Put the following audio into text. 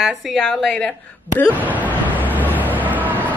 I see y'all later. Boo.